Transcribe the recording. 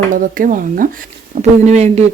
ഉള്ളതൊക്കെ വാങ്ങാം. അപ്പോൾ ഇതിന് വേണ്ടിയിട്ട്.